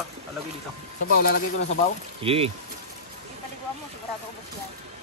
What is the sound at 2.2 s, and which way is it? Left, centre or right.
Speech, centre.